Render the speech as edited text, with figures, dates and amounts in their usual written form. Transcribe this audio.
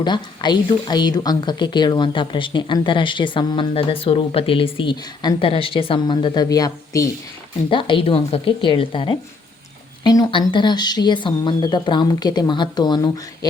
ಕೂಡ 5 5 ಅಂಕಕ್ಕೆ ಕೇಳುವಂಥ ಪ್ರಶ್ನೆ. ಅಂತಾರಾಷ್ಟ್ರೀಯ ಸಂಬಂಧದ ಸ್ವರೂಪ ತಿಳಿಸಿ, ಅಂತಾರಾಷ್ಟ್ರೀಯ ಸಂಬಂಧದ ವ್ಯಾಪ್ತಿ ಅಂತ 5 ಅಂಕಕ್ಕೆ ಕೇಳ್ತಾರೆ. ಇನ್ನು ಅಂತಾರಾಷ್ಟ್ರೀಯ ಸಂಬಂಧದ ಪ್ರಾಮುಖ್ಯತೆ, ಮಹತ್ವವನ್ನು.